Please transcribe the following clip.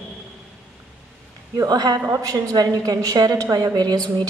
You have options wherein you can share it via various media.